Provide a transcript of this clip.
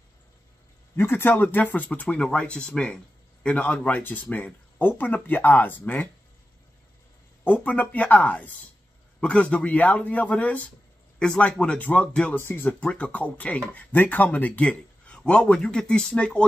You can tell the difference between a righteous man and an unrighteous man. Open up your eyes, man. Open up your eyes. Because the reality of it is, it's like when a drug dealer sees a brick of cocaine, they coming to get it. Well, when you get these snake oil